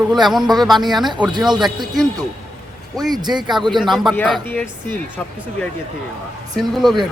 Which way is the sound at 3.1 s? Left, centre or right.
Centre.